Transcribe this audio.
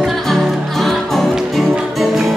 I only want them.